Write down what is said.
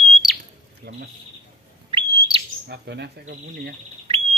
Lemes. Wadone sik kemuni ya.